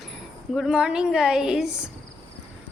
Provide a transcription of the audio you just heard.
Good morning guys.